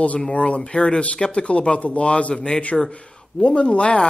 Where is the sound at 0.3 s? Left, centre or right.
Left.